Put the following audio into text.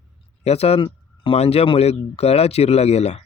याचा मांजामुळे गळा चिरला गेला.